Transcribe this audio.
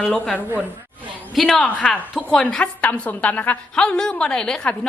รกนะทุกคน พี่น้องค่ะ ทุกคนถ้าตำส้มตำนะคะเฮาลืมบ่ได้เลยค่ะพี่น้อง